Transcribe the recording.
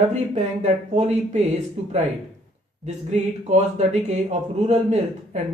Every pang that folly pays to pride. This greed caused the decay of rural mirth and